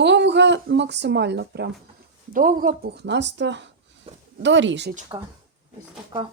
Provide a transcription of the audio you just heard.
Довга, максимально прям довга, пухнаста доріжечка. Ось така.